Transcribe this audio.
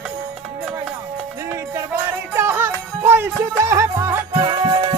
নিজের বাড়িটা কইছে দেহ।